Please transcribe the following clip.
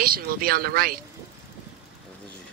Will be on the right.